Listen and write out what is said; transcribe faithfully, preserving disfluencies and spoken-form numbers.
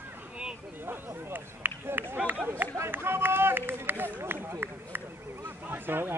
I thought.